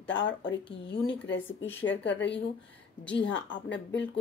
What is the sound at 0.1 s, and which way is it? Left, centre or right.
Speech, left.